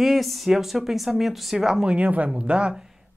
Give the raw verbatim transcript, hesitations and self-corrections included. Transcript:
Esse é o seu pensamento. Se amanhã vai mudar,